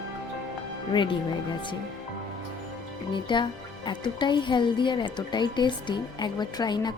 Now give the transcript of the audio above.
Ready হয়ে গেছে। এটা এতটাই হেলদি আর এতটাই টেস্টি, একবার ট্রাই না।